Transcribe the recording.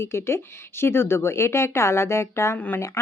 কেটে সিঁদুর দেবো। এটা একটা আলাদা একটা মানে।